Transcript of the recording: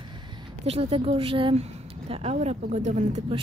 Też dlatego, że ta aura pogodowa na te